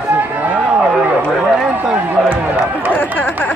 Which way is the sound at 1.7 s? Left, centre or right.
Right.